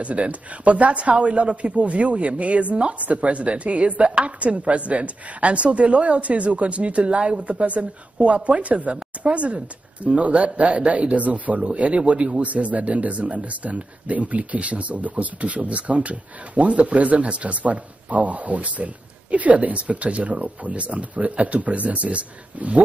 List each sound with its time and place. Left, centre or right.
0.0 s a man's voice: right